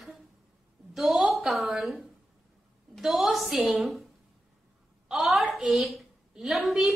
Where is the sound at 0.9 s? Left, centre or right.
Centre.